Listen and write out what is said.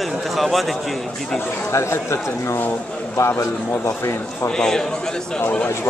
الانتخابات الجديدة. هل حدثت انه بعض الموظفين فرضوا أو اجبروا؟